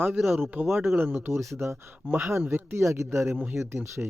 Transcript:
ಸಾವಿರಾರು ಪವಾಡಗಳನ್ನು ತೋರಿಸಿದ ಮಹಾನ್ ವ್ಯಕ್ತಿಯಾಗಿದ್ದಾರೆ ಮೊಹಿಯುದ್ದೀನ್ ಶೇಖ್.